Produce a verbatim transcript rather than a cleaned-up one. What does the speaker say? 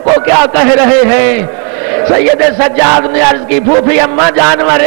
को क्या कह रहे हैं? सैयद सज्जाद ने अर्ज की, फूफी अम्मा जानवर।